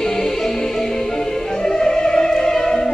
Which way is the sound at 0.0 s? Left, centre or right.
Centre.